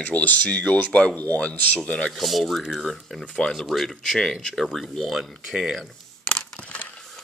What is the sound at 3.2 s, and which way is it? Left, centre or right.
Speech, centre.